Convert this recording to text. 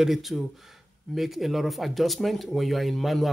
To make a lot of adjustment when you are in manual.